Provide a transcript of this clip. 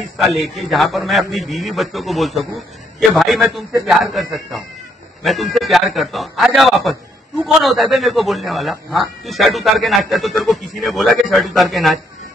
हिस्सा लेके जहां पर मैं अपनी बीवी बच्चों को बोल सकूं कि भाई, मैं तुमसे प्यार कर सकता हूँ, मैं तुमसे प्यार करता हूँ, आ जा वापस। तू कौन होता है भाई मेरे को बोलने वाला? हाँ, तू शर्ट उतार के नाचता है तो तेरे को किसी ने बोला कि शर्ट उतार के नाच?